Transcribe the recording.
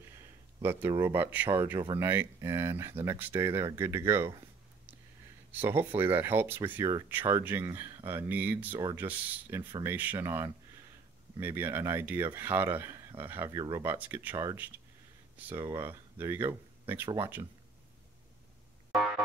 Let the robot charge overnight, and the next day they are good to go. So hopefully that helps with your charging needs, or just information on maybe an idea of how to have your robots get charged. So there you go. Thanks for watching.